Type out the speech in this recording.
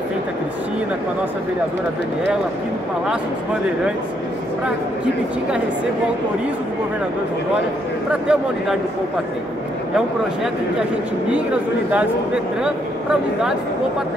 Prefeita Cristina, com a nossa vereadora Daniela, aqui no Palácio dos Bandeirantes, para que Ibitinga receba o autorizo do governador João Dória para ter uma unidade do Poupatempo. É um projeto em que a gente migra as unidades do Detran para unidades do Poupatempo.